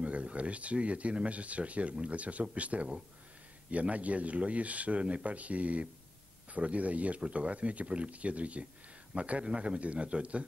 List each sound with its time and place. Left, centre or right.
0.0 s speech: right
3.9 s speech: right